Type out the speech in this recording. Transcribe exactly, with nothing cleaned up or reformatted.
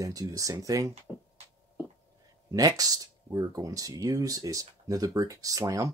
Then do the same thing. Next, we're going to use is Nether Brick Slam.